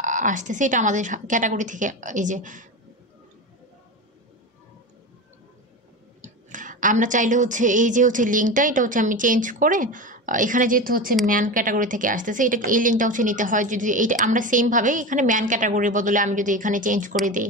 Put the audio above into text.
আসতেছে, এটা আমাদের ক্যাটাগরি থেকে। এই যে আমরা চাইলে হচ্ছে এই যে হচ্ছে লিঙ্কটা, এটা হচ্ছে আমি চেঞ্জ করে এখানে যেহেতু হচ্ছে ম্যান ক্যাটাগরি থেকে আসতেছে, এটা এই লিঙ্কটা হচ্ছে নিতে হয়। যদি এইটা আমরা সেমভাবে এখানে ম্যান ক্যাটাগরির বদলে আমি যদি এখানে চেঞ্জ করে দিই।